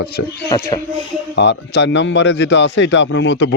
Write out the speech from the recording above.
হচ্ছে। আচ্ছা। আর 4 নম্বরে যেটা আছে এটা আপনার মূলত।